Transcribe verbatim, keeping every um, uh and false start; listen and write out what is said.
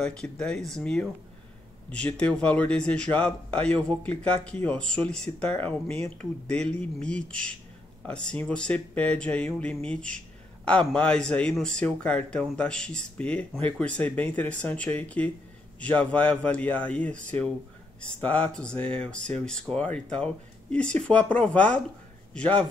Aqui dez mil, digitei o valor desejado, aí eu vou clicar aqui, ó, solicitar aumento de limite. Assim você pede aí um limite a mais aí no seu cartão da X P, um recurso aí bem interessante aí que já vai avaliar aí o seu status, é, o seu score e tal. E se for aprovado, já